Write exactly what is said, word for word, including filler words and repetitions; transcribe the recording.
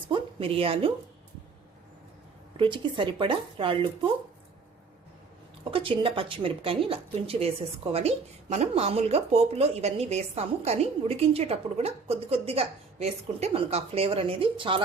Spoon మిరియాలు, రుచికి సరిపడా రాళ్ళుప్పు, ఒక చిన్న పచ్చిమిరపకాయని ఇలా తుంచి వేసేసుకోవాలి. మనం మామూలుగా పోపులో ఇవన్నీ వేస్తాము, కానీ ఉడికించేటప్పుడు కూడా కొద్ది కొద్దిగా వేసుకుంటే మనకు ఆ ఫ్లేవర్ అనేది చాలా.